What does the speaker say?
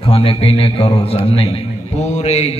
खाने पीने का रोज़ा नहीं, पूरे।